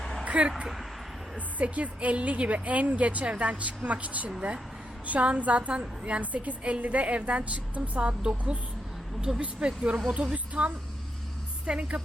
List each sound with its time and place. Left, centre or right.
0.0 s a sound: centre
0.3 s speech: right
1.5 s a woman's voice: right
10.3 s a woman's voice: right